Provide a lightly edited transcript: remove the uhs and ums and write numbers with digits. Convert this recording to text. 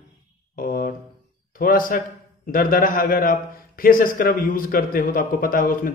और थोड़ा सा दरदरा अगर आप face scrub use करते हो तो आपको पता होगा उसमें।